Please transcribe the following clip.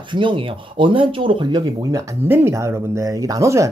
균형이에요. 어느 한쪽으로 권력이 모이면 안 됩니다, 여러분들. 이게 나눠줘야.